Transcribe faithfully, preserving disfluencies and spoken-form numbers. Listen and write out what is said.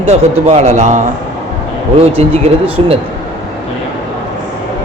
ஹுத்துபாலலாம் ஒழுவு செஞ்சுக்கிறது சுன்னத்.